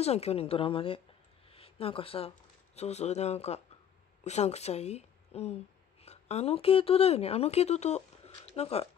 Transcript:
じゃん、去年ドラマで。なんかさ、そうそう、なんか、うさんくさい。うん。あの系統だよね。あの系統と、なんか、